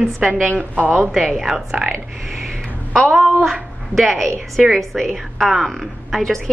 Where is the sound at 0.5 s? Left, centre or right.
Right.